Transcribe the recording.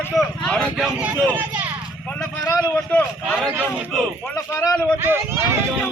ఆరోగ్యం ముద్దు. పళ్ళ ఫారాలు వద్దు. ఆరోగ్యం ముద్దు. పళ్ళ ఫారాలు వద్దు.